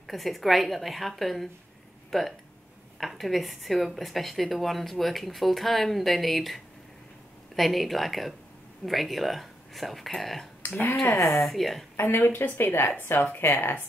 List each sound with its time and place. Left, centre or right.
0.1 s speech: centre
12.0 s a woman's voice: left
12.9 s speech: left
13.3 s a woman's voice: left